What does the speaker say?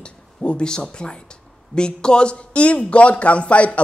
Will be supplied. Because if God can fight a